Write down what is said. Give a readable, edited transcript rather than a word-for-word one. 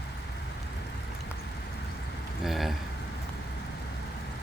네.